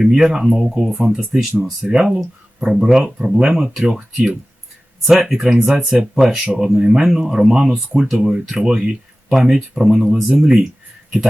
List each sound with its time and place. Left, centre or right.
0.0 s speech: centre
3.3 s speech: right
3.6 s speech: centre
5.0 s speech: centre